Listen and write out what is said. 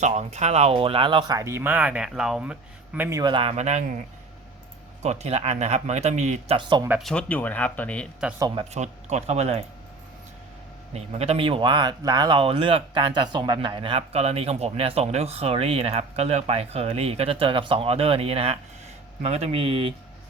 2 ถ้าเราร้านเราขายดีมากเนี่ย เราไม่มีเวลามานั่ง กดทีละอันนะครับ มันก็จะมีจัดส่งแบบชุดอยู่นะครับ ตัวนี้จัดส่งแบบชุดกดเข้าไปเลย นี่มันก็จะมีบอกว่าร้านเราเลือกการจัดส่งแบบไหนนะครับ กรณีของผมเนี่ยส่งด้วยเคอรี่นะครับ ก็เลือกไปเคอรี่ก็จะเจอกับ2ออเดอร์นี้นะฮะ มันก็จะมี